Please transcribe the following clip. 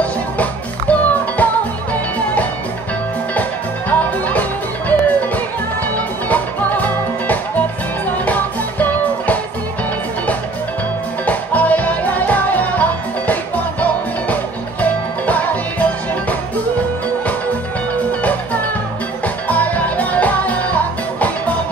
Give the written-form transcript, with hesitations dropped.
Ocean.